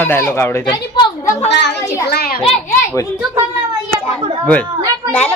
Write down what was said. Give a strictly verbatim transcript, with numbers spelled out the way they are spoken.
Dialog આવડે તને? બોલ. બોલ. ડાયલોગ.